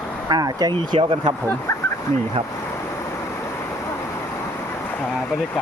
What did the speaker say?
แกงอีเขียวกันครับผม นี่ครับ บรรยากาศ